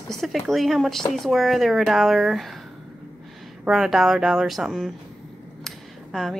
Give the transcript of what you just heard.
Specifically how much these were. They were $1, around $1, dollar something.